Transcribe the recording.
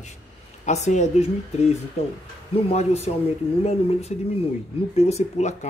A senha é 2013, então no mais você aumenta o número, no menos você diminui. No P você pula a